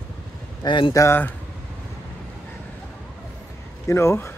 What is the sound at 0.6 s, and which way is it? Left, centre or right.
Speech, left.